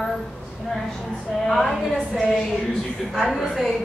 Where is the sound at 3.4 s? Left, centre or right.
Centre.